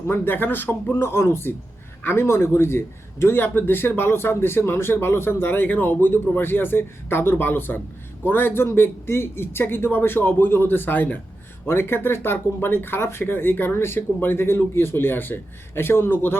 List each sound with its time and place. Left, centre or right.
0.1 s speech: left
0.9 s a man's voice: left